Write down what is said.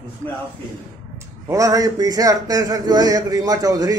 उसमें आपके थोड़ा सा ये पीछे हटते हैं सर, जो है एक रीमा चौधरी।